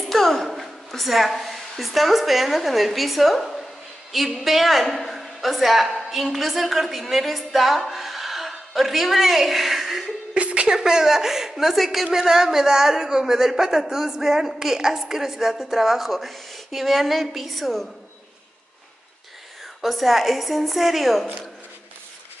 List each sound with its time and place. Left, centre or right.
0.1 s a woman's voice: centre
10.3 s a sound: right
10.8 s speech: centre
19.8 s a woman's voice: centre